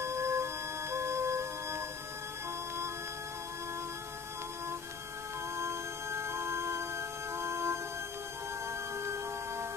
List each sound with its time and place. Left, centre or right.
0.0 s music: right
5.6 s music: right
9.0 s music: right